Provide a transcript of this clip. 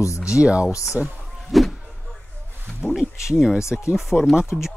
De alça. Bonitinho, esse aqui em formato de